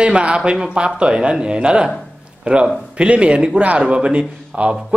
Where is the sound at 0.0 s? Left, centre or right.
Right.